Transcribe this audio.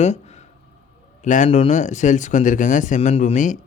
Land ஒன்று சேல்ஸுக்கு வந்திருக்காங்க. செம்மண் பூமி.